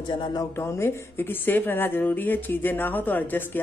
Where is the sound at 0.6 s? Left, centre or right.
Left.